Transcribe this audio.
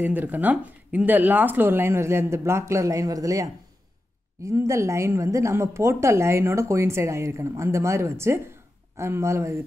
சேர்ந்துருக்கணும். இந்த லாஸ்ட்டில் ஒரு லைன் வருது இல்லையா, இந்த black colour line வருது இல்லையா, இந்த லைன் வந்து நம்ம போட்ட லைனோட கோயின்சைட் ஆகிருக்கணும். அந்த மாதிரி வச்சு முதல்ல.